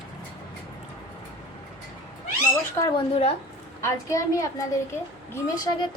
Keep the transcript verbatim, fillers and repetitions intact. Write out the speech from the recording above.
নমস্কার বন্ধুরা, আজকে আমি আপনাদেরকে গিমের শাকের।